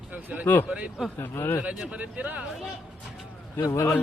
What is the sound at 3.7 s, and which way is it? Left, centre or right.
Speech, left.